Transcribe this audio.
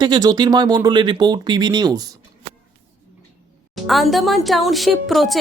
থেকে জ্যোতির্ময় মণ্ডলের report, PB news. Andaman township project.